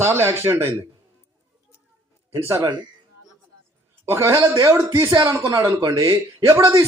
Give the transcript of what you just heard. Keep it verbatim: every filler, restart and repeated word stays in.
సార్లు యాక్సిడెంట్ అయింది. ఎన్నిసార్లు అండి? ఒకవేళ దేవుడు తీసేయాలనుకున్నాడు అనుకోండి, ఎప్పుడో తీసే.